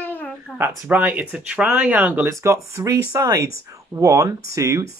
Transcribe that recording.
That's right, it's a triangle. It's got three sides. 1, 2,